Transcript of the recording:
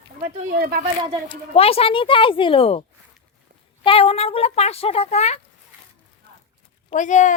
পয়সা নিতে আইছিল, তাই ওনার বলে 500 টাকা। ওই যে।